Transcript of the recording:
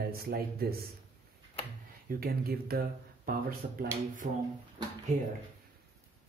Like this. You can give the power supply from here.